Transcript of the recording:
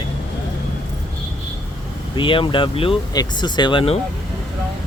BMW X7.